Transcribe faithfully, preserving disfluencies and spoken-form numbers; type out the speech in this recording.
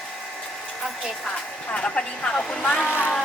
โอเคค่ะ ค่ะแล้วพอดีค่ะ ขอบคุณมากค่ะ